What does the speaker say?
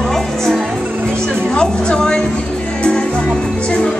Heeft een hoogtooi die.